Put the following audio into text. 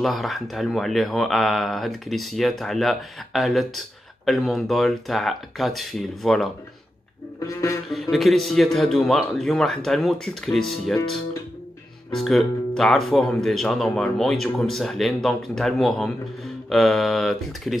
الله راح نتعلموا عليه هاد الكريسيات على آلة الموندول تاع quatre fils. Voilà الكريسيات هادوما اليوم راح نتعلموا ثلاث كريسيات parce que تعرفوهم déjà، normalement يجوكم سهلين، donc نتعلموهم ثلاث.